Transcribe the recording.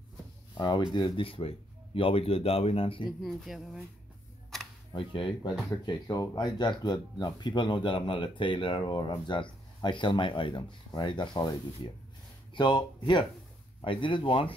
I always did it this way. You always do it that way, Nancy? Mm-hmm, the other way. Okay, but it's okay. So I just do it. You know, people know that I'm not a tailor, or I sell my items, right? That's all I do here. So here, I did it once.